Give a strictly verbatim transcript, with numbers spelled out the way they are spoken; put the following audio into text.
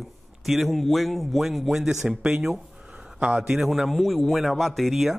Tienes un buen, buen, buen desempeño. Uh, tienes una muy buena batería.